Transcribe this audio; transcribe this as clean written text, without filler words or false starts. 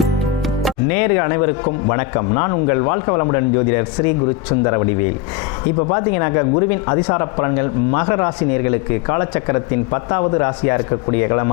நேயர்கள் அனைவருக்கும் வணக்கம். நான் உங்கள் வாழ்க வளமுடன் ஜோதிடர் ஸ்ரீ குரு சுந்தர வடிவேல். இப்போ பார்த்தீங்கன்னாக்கா குருவின் அதிசார பலன்கள் மகர ராசி நேர்களுக்கு காலச்சக்கரத்தின் 10வது ராசியாக இருக்கக்கூடிய